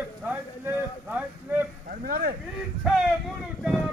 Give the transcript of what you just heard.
Right left, right left. पीछे मुड़।